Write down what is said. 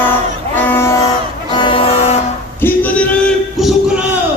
김건희를 구속하라!